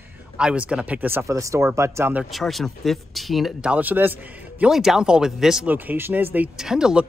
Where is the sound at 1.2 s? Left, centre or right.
Right.